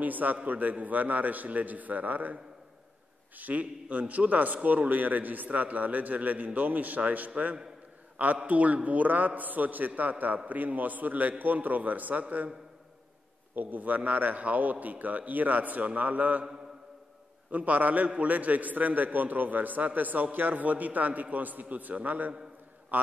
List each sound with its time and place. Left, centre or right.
0.0 s a man's voice: right
3.3 s a man's voice: right
13.6 s a man's voice: right
17.5 s a man's voice: right